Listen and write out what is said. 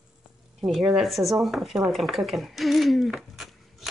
Can you hear that sizzle? I feel like I'm cooking.